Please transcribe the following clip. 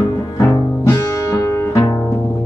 (no speech)